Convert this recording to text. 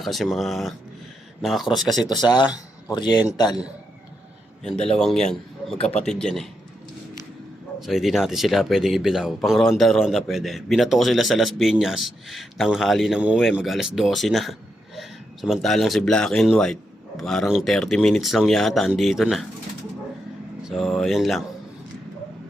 Kasi mga nakakross kasi ito sa Oriental. Yung dalawang yan. Magkapatid yan eh. So hindi natin sila pwedeng ibitaw. Pang ronda-ronda pwede. Binato ko sila sa Las Piñas. Tanghali na umuwi, mag alas 12 na. Samantalang si Black and White, parang 30 minutes lang yata, andito na. So, yan lang.